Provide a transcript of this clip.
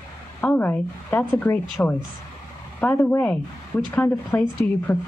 All right, that's a great choice. By the way, which kind of place do you prefer?